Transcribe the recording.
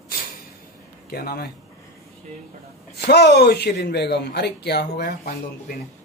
क्या नाम है? ओ शिरीन बेगम। अरे क्या हो गया, पानी दो उनको पीने।